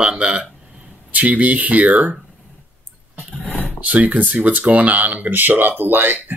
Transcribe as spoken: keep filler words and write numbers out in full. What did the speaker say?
On the T V here, so you can see what's going on. I'm gonna shut off the light.